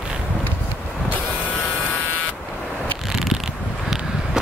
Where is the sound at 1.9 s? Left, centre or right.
Left.